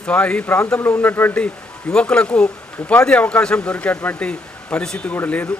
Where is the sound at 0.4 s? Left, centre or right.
Left.